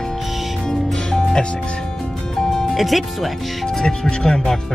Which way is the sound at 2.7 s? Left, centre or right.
Centre.